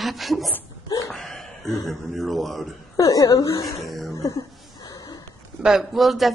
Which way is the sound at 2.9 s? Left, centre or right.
Left.